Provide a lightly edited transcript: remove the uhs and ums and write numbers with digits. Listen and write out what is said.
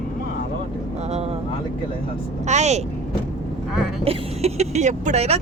అలవాటు. 4కే లేసేస్తా. హాయ్. ఎప్పుడైనా.